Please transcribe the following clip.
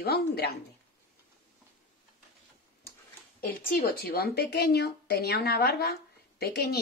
Chibón grande. El chivo chibón pequeño tenía una barba pequeñita.